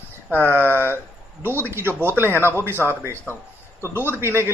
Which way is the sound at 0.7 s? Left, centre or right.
Right.